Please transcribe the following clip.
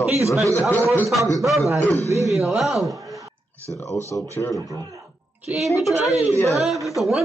He's like, I don't want to talk to nobody. Leave me alone. He said, oh, so charitable. She ain't betrayed you, bro. That's the one.